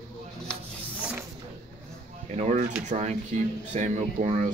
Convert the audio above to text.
In order to try and keep Samuel Cornwell's